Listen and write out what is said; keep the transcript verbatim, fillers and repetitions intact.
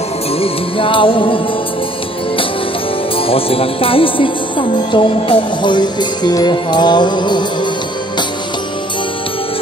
憂？何時能解釋心中空虛的借口？